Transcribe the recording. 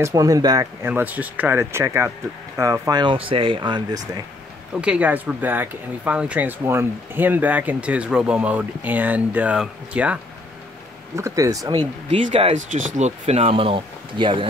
Transform him back, and let's just try to check out the final say on this thing. Okay guys, we're back, and we finally transformed him back into his Robomode, and yeah, look at this. I mean, these guys just look phenomenal together.